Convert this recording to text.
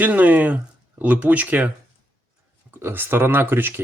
Суцільної липучки сторона крючки.